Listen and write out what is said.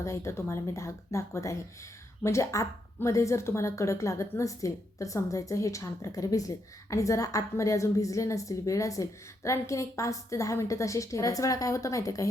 बघा, इथं तुम्हाला मी दाखवत आहे. म्हणजे आतमध्ये जर तुम्हाला कडक लागत नसतील तर समजायचं हे छान प्रकारे भिजले. आणि जरा आतमध्ये अजून भिजले नसतील, वेळ असेल तर आणखीन एक 5 ते 10 मिनटं तसेच ठेवा. बऱ्याच वेळा काय होतं माहिती आहे का?